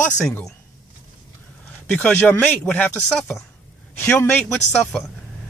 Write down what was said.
Single. Because your mate would have to suffer. Your mate would suffer.